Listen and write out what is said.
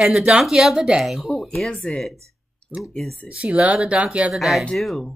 And the donkey of the day. Who is it? Who is it? She loved the donkey of the day. I do.